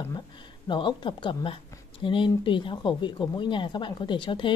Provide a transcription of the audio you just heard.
Nấu ốc thập cẩm mà. Thế nên tùy theo khẩu vị của mỗi nhà các bạn có thể cho thêm.